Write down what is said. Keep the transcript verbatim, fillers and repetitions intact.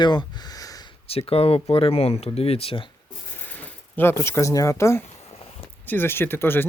Цікаво по ремонту. Дивіться. Жаточка знята. Ці защити теж.